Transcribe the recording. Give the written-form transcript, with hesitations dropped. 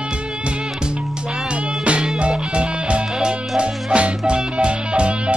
Claro.